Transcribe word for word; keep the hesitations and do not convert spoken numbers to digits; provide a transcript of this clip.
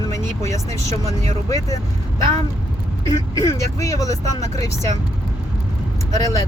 Мені пояснив, що мені робити. Там, як виявилось, там накрився реле.